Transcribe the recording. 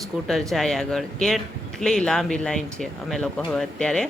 Scooter જાય આગળ. કેટલી લાંબી લાઈન છે. અમે લોકો હવે અત્યારે.